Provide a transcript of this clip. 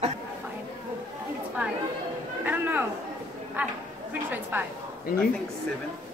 5. I think it's 5. I don't know. I'm pretty sure it's 5. And you? I think 7.